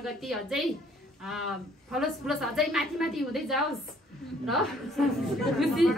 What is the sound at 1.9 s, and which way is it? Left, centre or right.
A woman's voice, centre.